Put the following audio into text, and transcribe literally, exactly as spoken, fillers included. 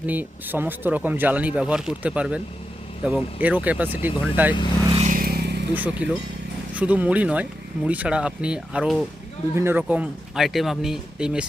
আপনি সমস্ত রকম জ্বালানি ব্যবহার করতে পারবেন এবং এরও ক্যাপাসিটি ঘন্টায় দুশো কিলো। শুধু মুড়ি নয়, মুড়ি ছাড়া আপনি আরও বিভিন্ন রকম আইটেম আপনি এই মেশিন।